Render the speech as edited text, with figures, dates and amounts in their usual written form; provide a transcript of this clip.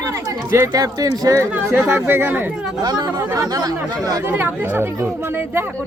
যে ক্যাপ্টেন সে থাকবে এখানে। আপনার সাথে একটু মানে দেখা।